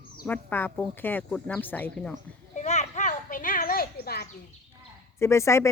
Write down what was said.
วัดป่าปงแค่กุดน้ำใสพี่น้อง ไปวาดผ้าออกไปหน้าเลยสิบาทนี่ สิไปไซไป